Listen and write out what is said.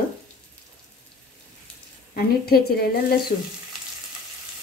आणि ठेचलेलं लसूण.